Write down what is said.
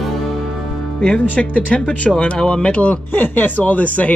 We haven't checked the temperature on our metal. It's all the same.